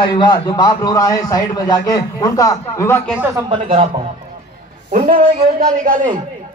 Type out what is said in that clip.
विवाह, जो बाप रो रहा है साइड में जाके, उनका विवाह कैसे संपन्न करा पाऊं। उनने वो एक योजना निकाली।